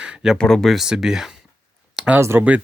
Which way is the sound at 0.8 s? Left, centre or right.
Centre.